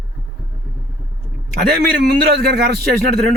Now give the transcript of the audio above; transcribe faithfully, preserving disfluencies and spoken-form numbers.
అదే మీరు ముందు రోజు కనుక అరెస్ట్ చేసినట్టు రెండు.